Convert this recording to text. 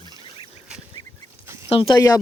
Там та.